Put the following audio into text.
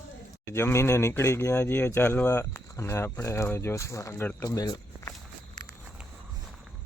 જમીને નીકળી ગયા છીએ ચાલવા અને આપણે હવે જોશું આગળ તબેલો.